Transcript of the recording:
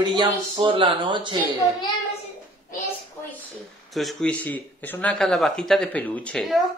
Brillan por la noche. Mi squishy. Tu squishy es una calabacita de peluche. No.